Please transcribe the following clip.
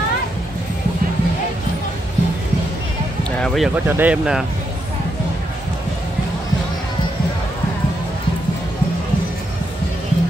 Nè, bây giờ có chợ đêm nè.